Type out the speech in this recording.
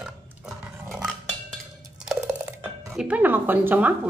இப்போ நம்ம கொஞ்சமாக